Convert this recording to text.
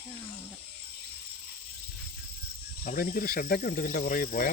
അവിടെ എനിക്കൊരു ഷെഡൊക്കെ ഉണ്ട് ഇതിന്റെ പുറകെ പോയാൽ.